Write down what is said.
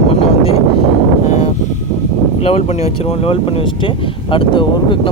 மண்ணை வந்து லெவல் பண்ணி வச்சுருவோம். லெவல் பண்ணி வச்சுட்டு அடுத்த ஒர்க்குக்கு.